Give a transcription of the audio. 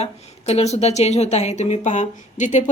कलरसुद्धा चेंज होत आहे, तुम्ही पहा. जिथे.